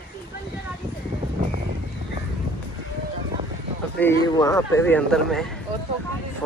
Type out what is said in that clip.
अभी वहाँ पे भी अंदर में।